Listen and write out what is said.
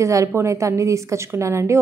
సరిపోనైతే అన్నీ తీసుకొచ్చుకున్నానండి.